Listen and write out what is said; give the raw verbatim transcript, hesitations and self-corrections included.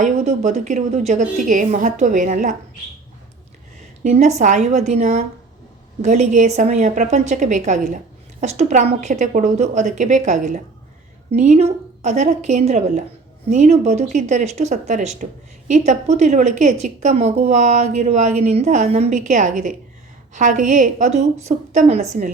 ಸಾಯುವುದು ಬದುಕಿರುವುದು ಜಗತ್ತಿಗೆ ಮಹತ್ವವೇನಲ್ಲ. ನಿನ್ನ ಸಾಯುವ ದಿನ, ಗಳಿಗೆ, ಸಮಯ ಪ್ರಪಂಚಕ್ಕೆ ಬೇಕಾಗಿಲ್ಲ. ಅಷ್ಟು ಪ್ರಾಮುಖ್ಯತೆ ಕೊಡುವುದು ಅದಕ್ಕೆ ಬೇಕಾಗಿಲ್ಲ. ನೀನು ಅದರ ಕೇಂದ್ರವಲ್ಲ. ನೀನು ಬದುಕಿದ್ದರೆಷ್ಟು ಸತ್ತರೆಷ್ಟು. ಈ ತಪ್ಪು ತಿಳುವಳಿಕೆ ಚಿಕ್ಕ ಮಗುವಾಗಿರುವಾಗಿನಿಂದ ನಂಬಿಕೆ ಆಗಿದೆ. ಹಾಗೆಯೇ ಅದು ಸುಪ್ತ ಮನಸ್ಸಿನಲ್ಲಿ.